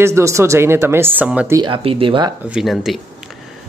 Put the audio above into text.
દોસ્તો, જઈને તમે સંમતિ આપી દેવા વિનંતી.